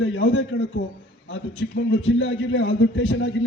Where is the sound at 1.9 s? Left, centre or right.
Left.